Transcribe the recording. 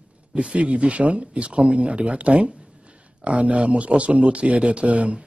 The fee revision is coming at the right time. And I must also note here that